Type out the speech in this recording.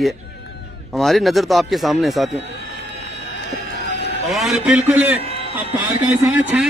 हमारी नजर तो आपके सामने है साथियों। और बिल्कुल अंपायर का इशारा 6।